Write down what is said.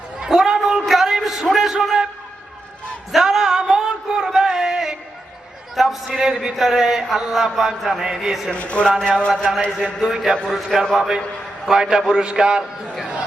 কোরআনুল কারীম শুনে শুনে যারা আমল করবে, তাফসীরের ভিতরে আল্লাহ পাক জানিয়ে দিয়েছেন, কোরআনে আল্লাহ জানাইছেন দুইটা পুরস্কার পাবে। কয়টা পুরস্কার?